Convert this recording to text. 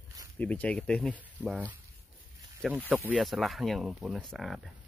ពីបច្ចេកទេសនេះបាទអញ្ចឹងទុកវាស្រឡះយ៉ាងបងប្អូនស្អាត។